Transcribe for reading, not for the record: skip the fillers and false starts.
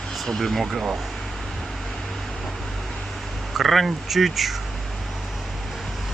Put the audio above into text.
Sobie mogę o kręcić.